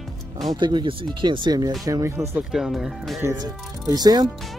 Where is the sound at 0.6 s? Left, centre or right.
Right.